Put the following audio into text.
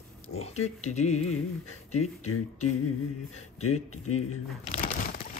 Do do do do do do do do do.